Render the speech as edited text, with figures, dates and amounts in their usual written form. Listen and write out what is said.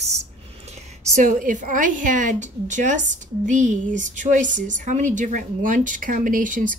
So if I had just these choices, how many different lunch combinations